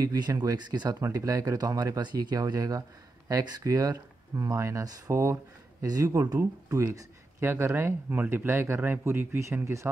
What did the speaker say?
Equation को x के साथ मल्टीप्लाई करें तो हमारे पास ये क्या हो जाएगा, x square minus 4 is equal to 2x। क्या कर रहे हैं, मल्टीप्लाई कर रहे हैं पूरी इक्वेशन के साथ।